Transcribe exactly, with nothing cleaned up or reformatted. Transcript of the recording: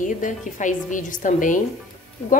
Que faz vídeos também.